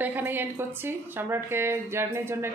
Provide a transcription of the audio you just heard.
এখানেই এন্ড করছি। সম্রাটকে জার্নির জন্য।